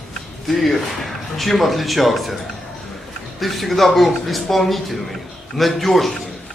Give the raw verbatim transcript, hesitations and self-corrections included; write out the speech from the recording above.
Ты чем отличался? Ты всегда был исполнительный, надежный.